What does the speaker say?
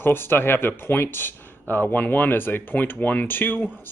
Closest I have to 0.11 is a 0.12.